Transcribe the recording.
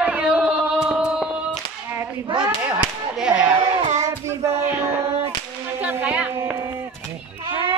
Happy birthday, happy birthday. Happy birthday.